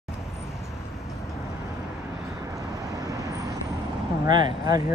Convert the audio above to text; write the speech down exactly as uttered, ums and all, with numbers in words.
All right, out here.